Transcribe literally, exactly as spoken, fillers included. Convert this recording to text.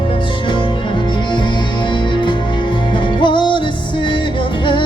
순간이 영원했으면.